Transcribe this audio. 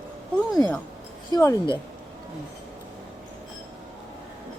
서운해요. 10월인데.